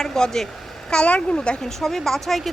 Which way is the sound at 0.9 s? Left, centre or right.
Left.